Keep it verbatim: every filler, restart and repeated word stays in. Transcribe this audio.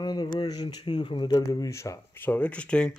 On the version two from the W W E shop. So interesting.